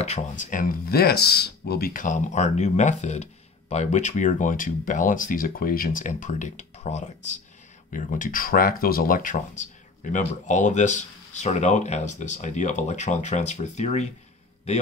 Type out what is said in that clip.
Electrons. And this will become our new method by which we are going to balance these equations and predict products. We are going to track those electrons. Remember, all of this started out as this idea of electron transfer theory. They